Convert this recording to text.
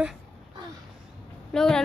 Lógralo.